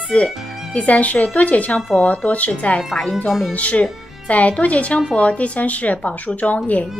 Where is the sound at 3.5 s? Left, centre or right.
Left.